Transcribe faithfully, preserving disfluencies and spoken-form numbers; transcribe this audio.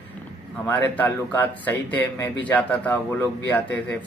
हमारे ताल्लुकात सही थे, मैं भी जाता था, वो लोग भी आते थे।